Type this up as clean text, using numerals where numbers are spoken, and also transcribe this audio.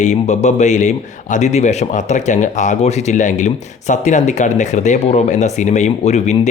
ബബ്ബബ്ബയിലെയും അതിഥി വേഷം അത്രയ്ക്കങ്ങ് ആഘോഷിച്ചില്ല എങ്കിലും സത്യൻ അന്തിക്കാടിന്റെ ഹൃദയപൂർവ്വം എന്ന സിനിമയും ഒരു.